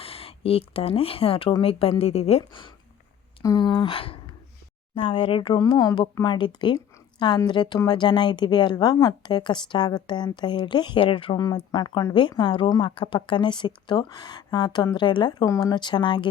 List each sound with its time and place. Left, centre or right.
0.0 s speech: left